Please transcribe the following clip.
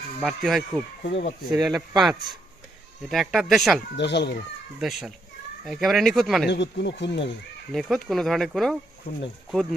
বাড়তি হয় খুব। খুবই বাড়তি। সিরিয়ালে 5, এটা একটা দেশাল। দেশাল গরু। দেশাল, একেবারে নিখুঁত মানে। নিখুঁত, কোনো খুন নেই। নিখুঁত, কোনো ধরনের কোনো খুন নেই। খুদ।